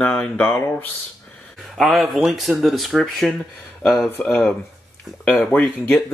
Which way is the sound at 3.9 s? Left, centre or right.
Left.